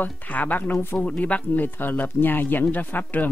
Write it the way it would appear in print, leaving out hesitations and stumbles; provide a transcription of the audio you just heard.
thả bác nông phu đi bắt người thợ lợp nhà dẫn ra pháp trường.